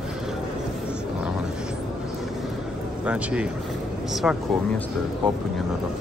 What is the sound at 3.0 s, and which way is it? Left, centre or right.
Speech, centre.